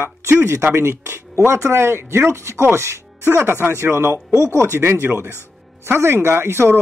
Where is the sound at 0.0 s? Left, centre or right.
Right.